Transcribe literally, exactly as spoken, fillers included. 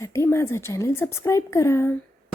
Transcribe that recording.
माझं channel subscribe करा.